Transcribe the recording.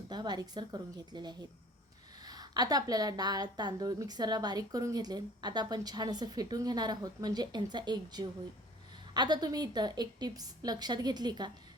सुद्धा बारीकसर करून घेतलेले आहेत. आता आपल्याला डाळ तांदूळ मिक्सरला बारीक करून घेतले. आता आपण छान असं फेटून घेणार आहोत, म्हणजे यांचा एक जीव होईल. आता तुम्ही इथं एक टिप्स लक्षात घेतली का?